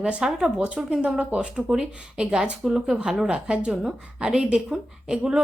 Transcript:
সারাটা বছর কিন্তু আমরা কষ্ট করি এই গাছগুলোকে ভালো রাখার জন্য। আর এই দেখুন, এগুলো।